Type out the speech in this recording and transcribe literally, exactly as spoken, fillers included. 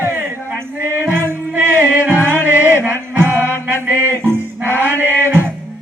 தன்னே நன்னே நானே நன்னா நன்னே நானே.